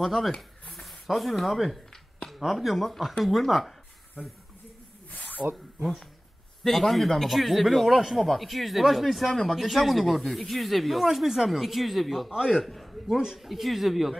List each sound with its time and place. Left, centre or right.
0.0 s speech: centre
5.1 s snake: left
6.6 s speech: centre